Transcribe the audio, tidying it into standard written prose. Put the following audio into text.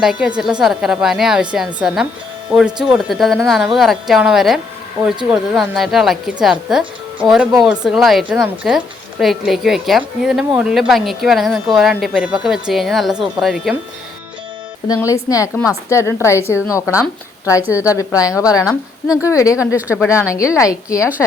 ഉണ്ടാക്കി വെച്ചിട്ടുള്ള ശർക്കര പാനി ആവശ്യാനുസരണം ഒഴിച്ചു കൊടുത്തിട്ട് അതിന്റെ നനവ് കറക്റ്റ് ആവണ വരെ ഒഴിച്ചു കൊടുത്തിട്ട് നന്നായിട്ട് ഇളക്കി ചേർത്ത് ഓരോ ബോൾസുകളായിട്ട് നമുക്ക് പ്ലേറ്റിലേക്ക് വെക്കാം. ഇനി ഇതിന്റെ മുകളിൽ ഭംഗിക്ക് വേണമെങ്കിൽ നിങ്ങൾക്ക് ഓരോ അണ്ടിപ്പരിപ്പൊക്കെ വെച്ച് കഴിഞ്ഞാൽ നല്ല സൂപ്പറായിരിക്കും. നിങ്ങൾ ഈ സ്നാക്ക് മസ്റ്റായിട്ടും ട്രൈ ചെയ്ത് നോക്കണം. ട്രൈ ചെയ്തിട്ട് അഭിപ്രായങ്ങൾ പറയണം. നിങ്ങൾക്ക് വീഡിയോ കണ്ട് ഇഷ്ടപ്പെടുകയാണെങ്കിൽ ലൈക്ക് ചെയ്യുക, ഷെയർ.